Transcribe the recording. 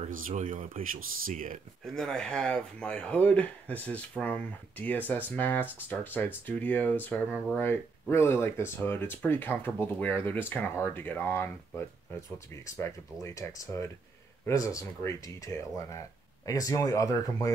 Because it's really the only place you'll see it. And then I have my hood. This is from DSS Masks, Darkside Studios, if I remember right. Really like this hood. It's pretty comfortable to wear, though it is kind of hard to get on, but that's what to be expected with the latex hood. But it does have some great detail in it. I guess the only other complaint